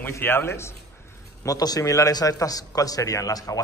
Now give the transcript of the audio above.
Muy fiables. Motos similares a estas, ¿cuáles serían? Las Kawasaki.